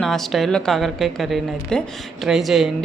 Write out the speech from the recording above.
నా స్టైల్లో కాకరకాయ కర్రీని అయితే ట్రై చేయండి.